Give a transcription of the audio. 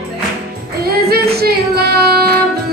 Isn't she lovely?